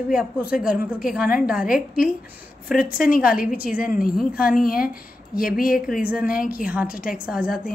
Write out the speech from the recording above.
भी आपको उसे गर्म करके खाना है, डायरेक्टली फ्रिज से निकाली हुई चीज़ें नहीं खानी है। ये भी एक रीज़न है कि हार्ट अटैक्स आ जाते हैं।